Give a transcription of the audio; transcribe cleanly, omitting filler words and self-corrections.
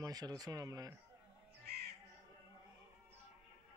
ماشاءاللہ سوہݨا بݨایا۔